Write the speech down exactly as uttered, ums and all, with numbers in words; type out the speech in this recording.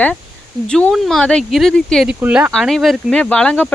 June மாத இறுதி தேதிக்குள்ளே அனைவருக்குமே வழங்கப்ப.